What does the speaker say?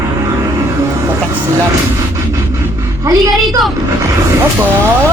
Tatak silang. Halika rito! Aba!